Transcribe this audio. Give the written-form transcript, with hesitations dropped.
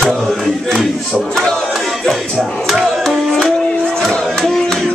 Johnny B. Uptown.